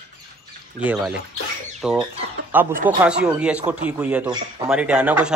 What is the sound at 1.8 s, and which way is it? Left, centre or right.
A man's voice, centre.